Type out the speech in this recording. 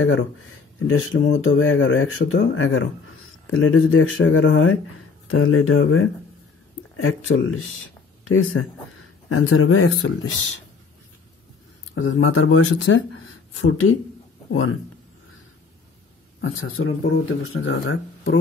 11, এটা আসলে মূলত হবে 11, 111। তাহলে এটা যদি 111 হয় তাহলে এটা হবে 41, ঠিক আছে, অ্যান্সার হবে 41। অর্থাৎ মাতার বয়স হচ্ছে 41। আচ্ছা, চলুন পরবর্তী প্রশ্নে যাওয়া যাক।